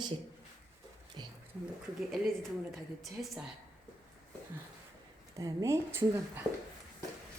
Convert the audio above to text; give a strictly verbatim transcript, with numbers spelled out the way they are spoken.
네, 그 정도 크기 엘이디 등으로 다 교체했어요. 그 다음에 중간방.